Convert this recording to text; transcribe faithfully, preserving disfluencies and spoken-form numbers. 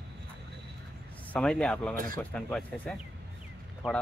समझ लिया आप लोगों ने क्वेश्चन को अच्छे से? थोड़ा।